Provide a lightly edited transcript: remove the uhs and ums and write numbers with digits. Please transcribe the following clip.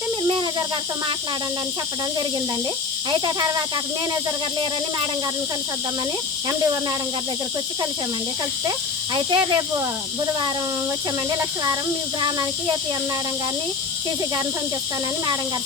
మీరు మేనేజర్ గారితో మాట్లాడండి అని చెప్పడం జరిగిందండి. అయితే తర్వాత అక్కడ మేనేజర్ గారు లేరని మేడం గారిని కలిసి వద్దామని ఎండిఓ మేడం గారి దగ్గరకు వచ్చి కలిసామండి. కలిస్తే అయితే రేపు బుధవారం వచ్చామండి. లక్షవారం మీ గ్రామానికి ఏపీఎం మేడం గారిని, సీసీ గారిని పంపిస్తానని మేడం గారు.